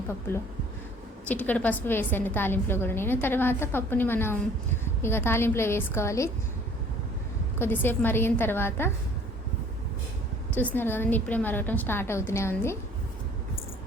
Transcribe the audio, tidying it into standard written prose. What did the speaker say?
పప్పులో చిటికెడు పసుపు వేసాను తాలింపులో కూడా నేను. తర్వాత పప్పుని మనం ఇక తాలింపులో వేసుకోవాలి. కొద్దిసేపు మరిగిన తర్వాత చూస్తున్నారు కదండి, ఇప్పుడే మరగటం స్టార్ట్ అవుతూనే ఉంది.